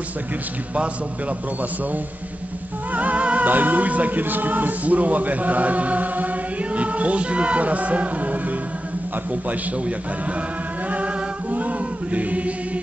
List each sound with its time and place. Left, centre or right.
2.9 s music: right
9.3 s a man's voice: right
11.5 s chant: right